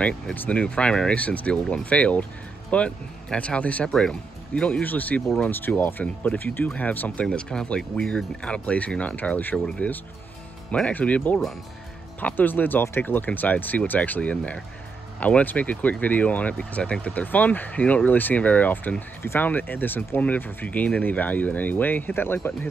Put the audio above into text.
Right? It's the new primary since the old one failed, but that's how they separate them. You don't usually see bullruns too often, but if you do have something that's kind of like weird and out of place and you're not entirely sure what it is, it might actually be a bullrun. Pop those lids off, take a look inside, see what's actually in there. I wanted to make a quick video on it because I think that they're fun. You don't really see them very often. If you found this informative or if you gained any value in any way, hit that like button, hit